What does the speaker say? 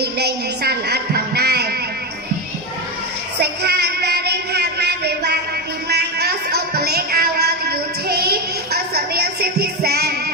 ដីនិងសត្វល្អិតផងដែរ។ Second, wearing helmet remind us obligate our duty as a real citizen.